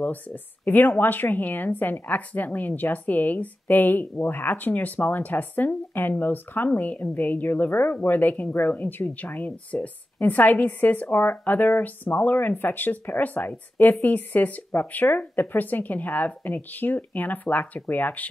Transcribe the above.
If you don't wash your hands and accidentally ingest the eggs, they will hatch in your small intestine and most commonly invade your liver, where they can grow into giant cysts. Inside these cysts are other smaller infectious parasites. If these cysts rupture, the person can have an acute anaphylactic reaction.